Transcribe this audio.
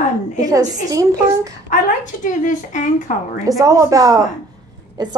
Because steampunk, I like to do this and coloring. It's all about. It's